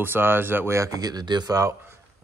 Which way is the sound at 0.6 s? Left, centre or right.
Right.